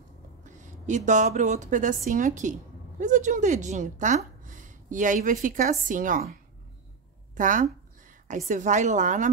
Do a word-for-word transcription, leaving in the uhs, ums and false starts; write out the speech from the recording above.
E dobra o outro pedacinho aqui. Coisa de um dedinho, tá? E aí, vai ficar assim, ó, tá? Aí, você vai lá na